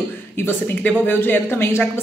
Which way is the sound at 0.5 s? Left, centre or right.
Left.